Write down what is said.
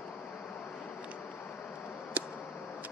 (no speech)